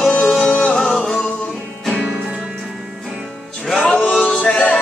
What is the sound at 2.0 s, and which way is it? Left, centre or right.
Music, centre.